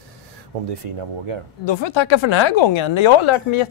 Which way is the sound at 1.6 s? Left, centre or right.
Left.